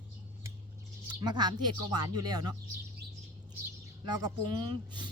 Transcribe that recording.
มะขามเทศก็หวานอยู่แล้วเนาะ เราก็ปรุง